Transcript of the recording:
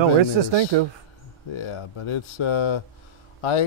No, it's distinctive. Yeah, but it's I